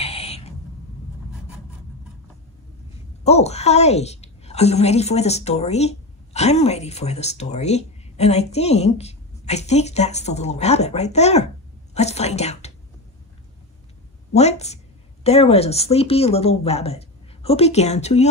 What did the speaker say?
Oh, hi. Are you ready for the story? I'm ready for the story. And I think that's the little rabbit right there. Let's find out. Once there was a sleepy little rabbit who began to yawn.